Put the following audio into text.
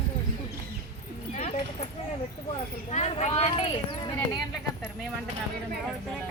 మీరు ఎన్ని గంటలకు వస్తారు? మేమంటే నలుగురం.